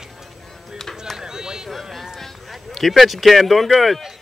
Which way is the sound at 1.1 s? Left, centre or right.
Right.